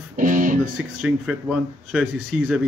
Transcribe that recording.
On the sixth string, fret 1, shows you C's over